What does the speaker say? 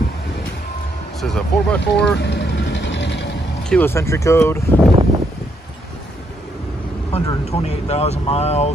This is a 4x4, keyless entry code, 128,000 miles.